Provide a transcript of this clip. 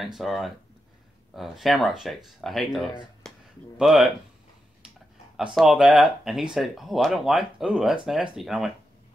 All right. Shamrock Shakes. I hate those. But I saw that, and he said, "Oh, I don't like. Oh, that's nasty." And I went,